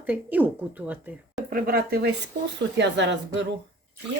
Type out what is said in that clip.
І укутувати. Прибрати весь посуд, я зараз беру.